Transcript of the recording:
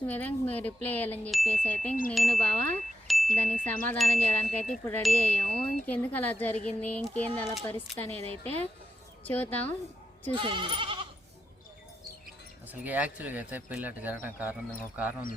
మీద ఇంక మేము రిప్లై చేయాలని చెప్పేసి అయితే ఇంక నేను బావ దానికి సమాధానం చేయడానికి అయితే ఇప్పుడు రెడీ అయ్యాము. ఇంకెందుకు అలా జరిగింది, ఇంకేంది అలా పరిస్థితి అనేది అయితే చూద్దాం, చూసేయండి. అసలు యాక్చువల్గా అయితే పెళ్ళి అట్ట జరగడం కారణం ఇంకో కారణం.